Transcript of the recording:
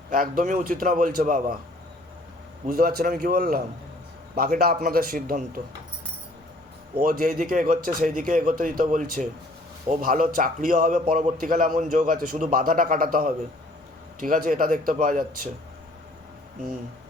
একদমই উচিত না বলছে বাবা। বুঝতে পারছেন আমি কি বললাম? বাকিটা আপনাদের সিদ্ধান্ত। ও যেই দিকে এগোচ্ছে সেই দিকে এগোতে দিতে বলছে। ও ভালো চাকরিও হবে পরবর্তীকালে, এমন যোগ আছে, শুধু বাধাটা কাটাতে হবে, ঠিক আছে? এটা দেখতে পাওয়া যাচ্ছে। হুম।